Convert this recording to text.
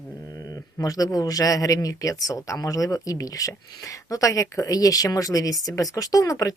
можливо, вже гривнів 500, а можливо, і більше. Ну, так як є ще можливість безкоштовно пройти.